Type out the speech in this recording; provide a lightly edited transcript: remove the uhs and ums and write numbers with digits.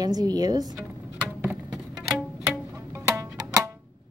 You use.